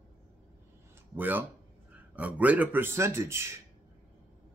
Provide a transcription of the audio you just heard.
Well, a greater percentage.